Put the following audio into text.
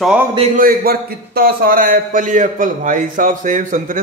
Stock देख लो एक बार, कितना सारा एप्पल ही एप्पल भाई साहब, सेब संतरे।